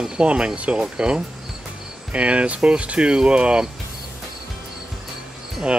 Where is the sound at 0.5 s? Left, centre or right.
Right.